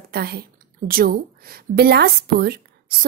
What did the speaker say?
है, जो बिलासपुर,